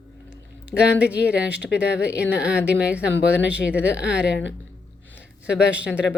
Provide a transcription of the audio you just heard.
ഗാന്ധിജിയെ രാഷ്ട്രപിതാവ് എന്ന് ആദ്യമായി സംബോധന ചെയ്തത് ആരാണ്? സുഭാഷ് ചന്ദ്രബോസ്.